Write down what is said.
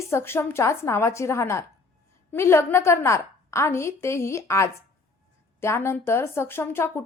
सक्षमच्याच नावाची राहणार. मी लग्न करणार आणि तेही आज. त्यानंतर सक्षमच्या.